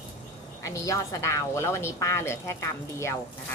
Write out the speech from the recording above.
อันนี้ยอดสะเดาแล้ววันนี้ป้าเหลือแค่กำเดียวนะคะ